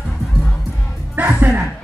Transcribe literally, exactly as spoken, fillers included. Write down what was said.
Dásela.